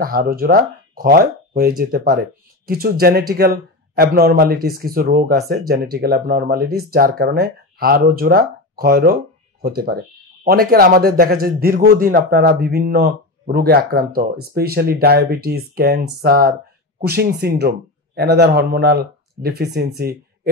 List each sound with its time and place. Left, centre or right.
0.0 s speech: right